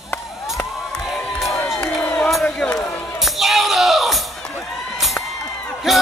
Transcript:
Louder!